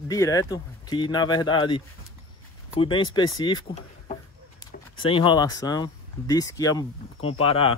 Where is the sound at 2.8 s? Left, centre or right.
Centre.